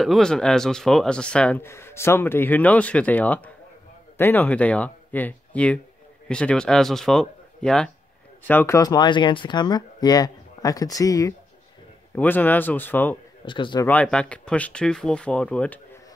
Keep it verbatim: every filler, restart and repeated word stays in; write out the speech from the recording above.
It wasn't Özil's fault, as a certain somebody who knows who they are. They know who they are. Yeah, you. Who said it was Özil's fault. Yeah. See how close my eyes against the camera? Yeah, I could see you. It wasn't Özil's fault. It's because the right back pushed too far forward.